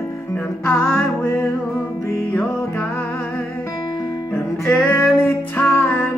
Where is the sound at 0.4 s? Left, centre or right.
Left.